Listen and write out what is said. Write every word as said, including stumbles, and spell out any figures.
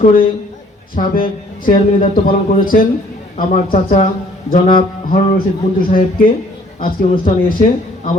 করে সাবেক চেয়ারম্যানের দায়িত্ব পালন করেছেন আমার চাচা জনাব হারুন রশিদ মঞ্জু সাহেবকে আজকে অনুষ্ঠানে এসে।